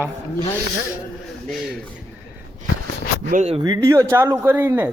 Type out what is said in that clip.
Video ચાલુ કરીને.